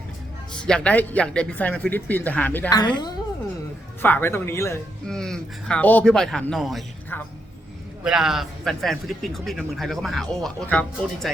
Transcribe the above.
อยากได้มีแฟนเป็นฟิลิปปินส์แต่หาไม่ได้ ฝากไว้ตรงนี้เลย อืม ครับ โอ้พี่บอยถามหน่อย ครับ เวลาแฟนๆฟิลิปปินส์เขาบินมาเมืองไทยแล้วเขามาหาโอ้อะโอ้ ครับ โอ้ดีใจ